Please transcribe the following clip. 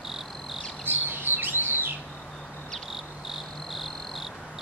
(no speech)